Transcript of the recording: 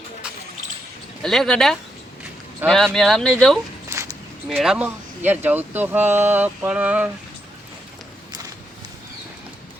અલે ગડા, મેળામાં નહીં જવું? મેળામાં યાર જવું તો હ, પણ.